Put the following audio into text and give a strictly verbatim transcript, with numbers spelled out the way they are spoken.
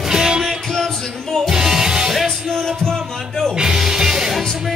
Man that comes in the morning, that's not upon my door. That's a man.